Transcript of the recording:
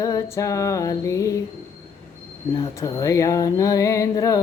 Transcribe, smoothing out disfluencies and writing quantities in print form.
ચાલી, ન થયા નરેન્દ્ર.